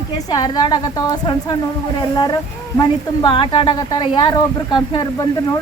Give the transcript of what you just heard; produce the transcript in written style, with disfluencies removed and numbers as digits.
ಕೇಸಿ ಹರಿದಾಡಕತ್ತಾವ. ಸಣ್ಣ ಸಣ್ಣ ಹುಡುಗರು ಎಲ್ಲರೂ ಮನೆ ತುಂಬ ಆಟ ಆಡಕತ್ತಾರ. ಯಾರೋ ಒಬ್ರು ಕಂಪ್ನಿಯವ್ರು ಬಂದು ನೋಡಿ.